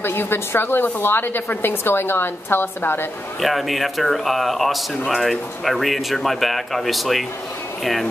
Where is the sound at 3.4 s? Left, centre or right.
Centre.